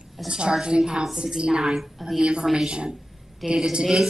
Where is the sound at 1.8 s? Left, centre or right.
Centre.